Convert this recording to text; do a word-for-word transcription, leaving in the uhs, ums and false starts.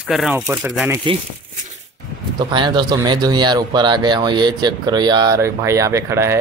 कर रहा हूँ ऊपर तक जाने की। तो फाइनल दोस्तों मैं जो हूँ यार ऊपर आ गया हूँ, ये चेक करो यार भाई यहाँ पे खड़ा है।